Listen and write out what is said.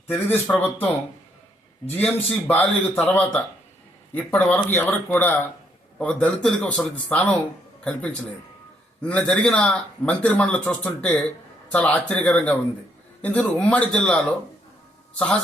తెలుగుదేశం ప్రభుత్వం జిఎంసి బాలీగు తర్వాత ఇప్పటి వరకు ఎవరికి కూడా ఒక దళితులకి ఒక సమితి స్థానం కల్పించలేదు. నిన్న జరిగిన మంత్రిమండలి చూస్తుంటే చాలా ఆశ్చర్యకరంగా ఉంది. ఇందులో ఉమ్మడి జిల్లాలో సహజ.